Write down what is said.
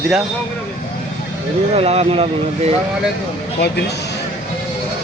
দিরা? লাগানো মধ্যে 35।